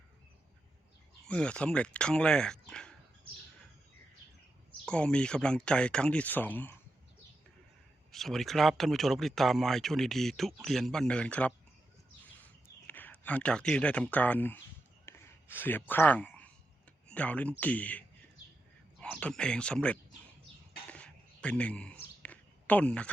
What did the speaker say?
เมื่อสำเร็จครั้งแรก ก็มีกำลังใจครั้งที่สอง สวัสดีครับท่านผู้ชมและผู้ติดตามมาช่วงดีๆทุเรียนบ้านเนินครับ หลังจากที่ได้ทำการเสียบข้าง ยาวลิ้นจี่ของตนเองสำเร็จ เป็นหนึ่งต้นนะ